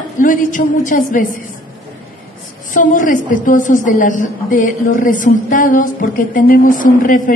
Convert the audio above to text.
Lo he dicho muchas veces, somos respetuosos de los resultados porque tenemos un